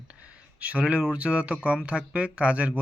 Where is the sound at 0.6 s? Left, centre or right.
Right.